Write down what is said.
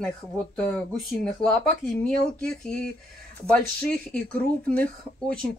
Вот гусиных лапок, и мелких, и больших, и крупных. Очень.